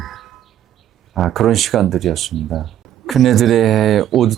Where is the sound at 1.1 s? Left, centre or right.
Centre.